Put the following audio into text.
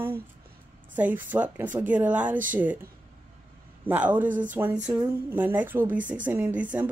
Say fuck and forget a lot of shit. My oldest is 22. My next will be 16 in December.